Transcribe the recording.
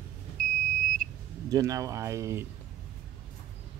You know, I.